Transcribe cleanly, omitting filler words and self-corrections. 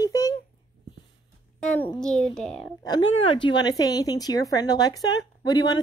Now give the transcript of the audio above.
Anything? You do. Oh, no, no, no. Do you want to say anything to your friend Alexa? What do you want to